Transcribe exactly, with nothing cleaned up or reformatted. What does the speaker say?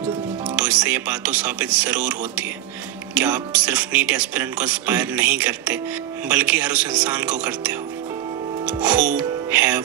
तो इससे ये बात तो साबित ज़रूर होती है कि आप सिर्फ नीट एस्पिरेंट को इंस्पायर नहीं करते, बल्कि हर उस इंसान को करते हो who have.